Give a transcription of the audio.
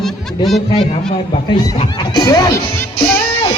เดี๋ยวมึงใครหามมาบักไข่สา เชิญ